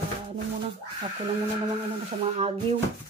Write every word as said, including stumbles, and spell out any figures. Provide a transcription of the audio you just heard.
Ano muna, ako lang muna naman ano sa mga agiw.